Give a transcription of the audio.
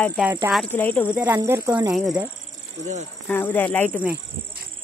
Torch light उधर अंदर कौन है उधर? हाँ, उधर लाइट में।